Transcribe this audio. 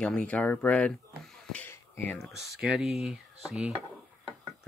Yummy garlic bread and the biscotti. See?